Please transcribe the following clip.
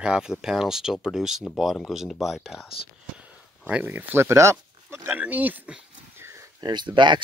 Half of the panel still producing, the bottom goes into bypass. All right, we can flip it up, look underneath. There's the back.